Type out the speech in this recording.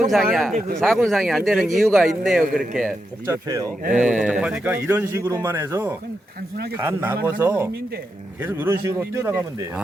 사군상이 안 되는 이유가 있네요, 그렇게. 복잡해요. 예. 복잡하니까 이런 식으로만 해서 단순하게 감 나가서 의미인데. 계속 이런 식으로 뛰어나가면 돼요.